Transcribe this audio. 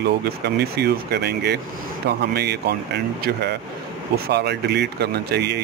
लोग इसका मिसयूज़ करेंगे तो हमें ये कंटेंट जो है वो सारा डिलीट करना चाहिए।